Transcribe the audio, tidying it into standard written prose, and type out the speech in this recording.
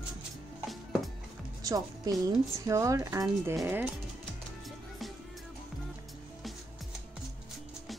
Chalk paints here and there.